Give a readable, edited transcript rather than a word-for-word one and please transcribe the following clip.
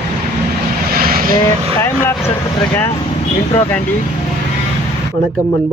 Time labs எடுத்துகிட்டு இருக்கேன் intro candy. வணக்கம்.